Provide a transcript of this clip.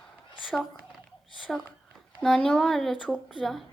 Şak. Şak. Nani var ya, çok güzel.